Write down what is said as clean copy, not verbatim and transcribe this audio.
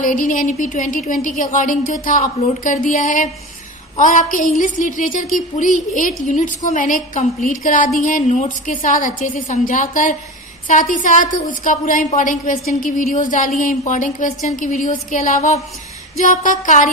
Already NEP 2020 के according जो था अपलोड कर दिया है। और आपके इंग्लिश लिटरेचर की पूरी 8 यूनिट्स को मैंने कंप्लीट करा दी है नोट्स के साथ अच्छे से समझा कर, साथ ही साथ उसका पूरा इंपॉर्टेंट क्वेश्चन की वीडियोस डाली है। इंपॉर्टेंट क्वेश्चन की वीडियोस के अलावा जो आपका कार्य